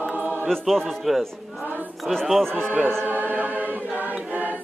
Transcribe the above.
Христос воскрес! Христос воскрес!